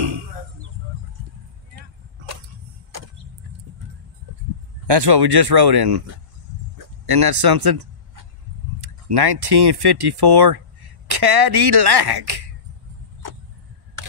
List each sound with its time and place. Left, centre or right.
4.8 s speech: right
7.1 s speech: right
7.4 s a sound: right
8.8 s speech: right
13.2 s vehicle: right
14.0 s camera: right